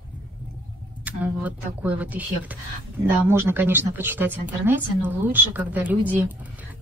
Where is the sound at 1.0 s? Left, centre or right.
Centre.